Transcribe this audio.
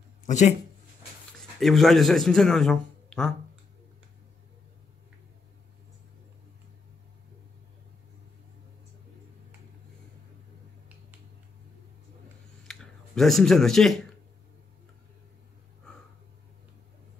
Ok? Et vous aurez bien sûr les Simpsons, hein, les gens. Hein? Vous avez Simpsons, ok?